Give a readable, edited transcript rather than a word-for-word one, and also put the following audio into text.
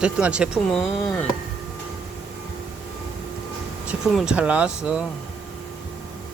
어쨌든 제품은 잘 나왔어.